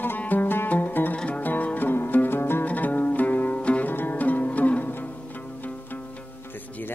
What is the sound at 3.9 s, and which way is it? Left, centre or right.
Music, left.